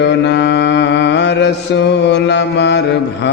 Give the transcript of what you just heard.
না রসুল আমার।